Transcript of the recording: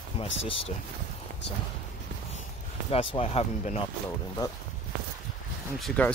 My sister. So that's why I haven't been uploading, but I want you guys.